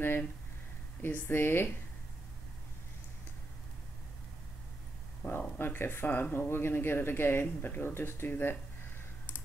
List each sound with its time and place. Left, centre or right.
0.0 s speech: left
5.2 s speech: left